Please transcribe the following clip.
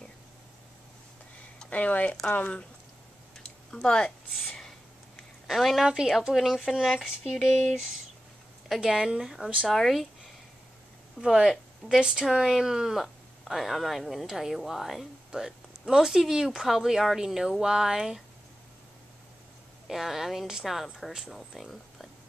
Anyway, but I might not be uploading for the next few days. Again, I'm sorry. But this time, I'm not even going to tell you why. But most of you probably already know why. Yeah, I mean, it's not a personal thing, but.